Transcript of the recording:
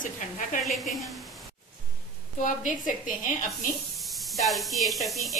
इसे ठंडा कर लेते हैं। तो आप देख सकते हैं अपनी दाल की स्टफिंग।